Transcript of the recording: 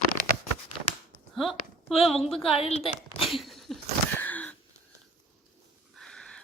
어? 왜 먹는 거 아닌데?